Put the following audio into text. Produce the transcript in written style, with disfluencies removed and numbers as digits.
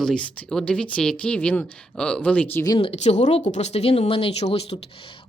Лист. От дивіться, який він великий. Він цього року, просто він у мене чогось тут.